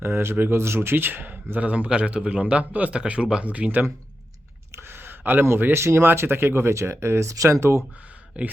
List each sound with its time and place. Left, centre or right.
0.0 s speech: right
1.5 s a man's voice: right
3.4 s a man's voice: right
4.7 s a sound: right
5.5 s speech: right
5.8 s speech: right
7.6 s speech: right
8.4 s a man's voice: right